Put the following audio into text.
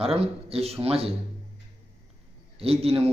কারণ এই সমাজে এই তৃণমূল।